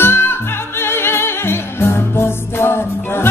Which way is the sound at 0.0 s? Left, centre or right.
Left.